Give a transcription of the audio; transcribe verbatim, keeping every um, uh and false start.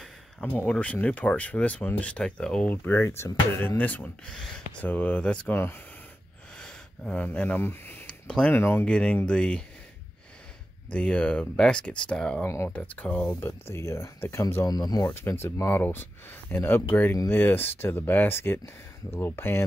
I'm gonna order some new parts for this one. Just take the old grates and put it in this one. So uh, that's gonna, um, and I'm planning on getting the the uh, basket style. I don't know what that's called, but the uh, that comes on the more expensive models, and upgrading this to the basket, the little pan.